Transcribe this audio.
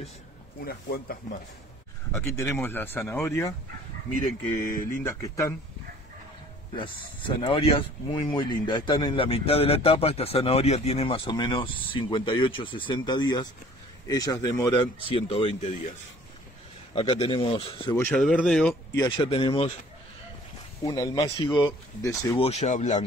Unas cuantas más. Aquí tenemos la zanahoria. Miren qué lindas que están. Las zanahorias muy muy lindas. Están en la mitad de la etapa. Esta zanahoria tiene más o menos 58-60 días. Ellas demoran 120 días. Acá tenemos cebolla de verdeo y allá tenemos un almácigo de cebolla blanca.